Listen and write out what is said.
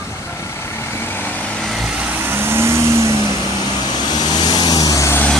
(no speech)